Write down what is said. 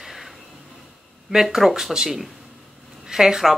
Met Crocs gezien. Geen grap.